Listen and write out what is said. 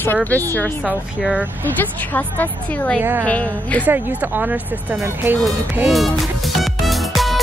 Service yourself here. They just trust us to like pay. They said use the honor system and pay what you pay.